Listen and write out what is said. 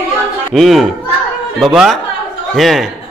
বাবা, হ্যাঁ।